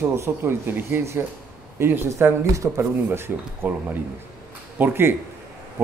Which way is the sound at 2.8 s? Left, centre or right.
Right.